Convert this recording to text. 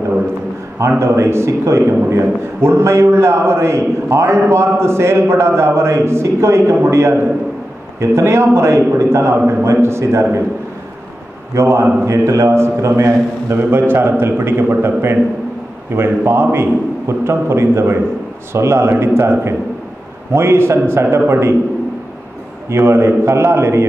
ஆண்டவருக்கு. ஆண்டவரை சிக்க வைக்க முடியாது. உண்மையுள்ள அவரை, ஆள் பார்த்து செயல்படாத அவரை சிக்க வைக்க முடியாது. எத்தனையோ முறை இப்படித்தான் அவர்கள் முயற்சி செய்தார்கள். யோவான் 8 வாசிக்கிறோமே, இந்த விபச்சாரத்தில் பிடிக்கப்பட்ட பெண், இவள் பாவி, குற்றம் புரிந்தவள், சொல்லால் அடித்தார்கள். மோயிசன் சட்டப்படி இவளை கல்லால் எறிய